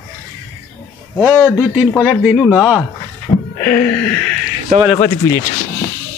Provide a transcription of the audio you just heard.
ए 2-3 plate दिनु न। तपाईँलाई कति प्लेट?